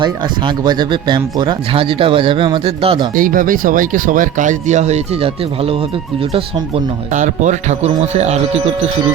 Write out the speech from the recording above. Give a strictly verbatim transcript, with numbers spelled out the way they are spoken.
আর শাঁখ বাজাবে প্যাম্পোরা, ঝাঁঝটা বাজাবে আমাদের দাদা। এইভাবেই সবাইকে সবার কাজ দেওয়া হয়েছে যাতে ভালোভাবে পুজোটা সম্পন্ন হয়। তারপর ঠাকুরমশাই আরতি করতে শুরু।